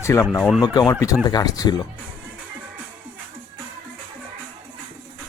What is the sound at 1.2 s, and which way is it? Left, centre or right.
Speech, left.